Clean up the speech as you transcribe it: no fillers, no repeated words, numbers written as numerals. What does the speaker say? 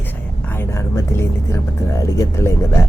ఆయన అనుమతి లేని తిరుపతిలో అడుగెట్టలేం కదా.